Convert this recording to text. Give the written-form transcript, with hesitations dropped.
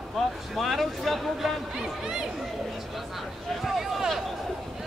Marą światło bramki.